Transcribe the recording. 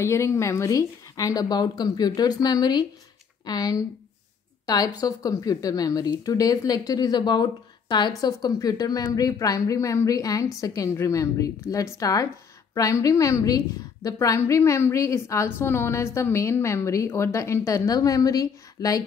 Measuring memory and about computers memory and types of computer memory. Today's lecture is about types of computer memory, primary memory and secondary memory. Let's start. Primary memory. The primary memory is also known as the main memory or the internal memory. Like